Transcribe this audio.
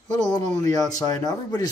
Put a little on the outside. Now everybody's